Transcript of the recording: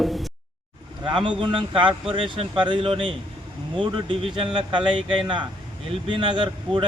Ramagundam corporation పరిధిలోని 3 డివిజన్ల కలయికైన LB Nagar.